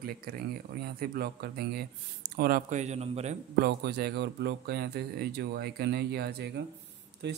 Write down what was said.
Click करेंगे और यहाँ से ब्लॉक कर देंगे और आपका ये जो नंबर है ब्लॉक हो जाएगा और ब्लॉक का यहाँ से जो आइकन है ये आ जाएगा। तो इस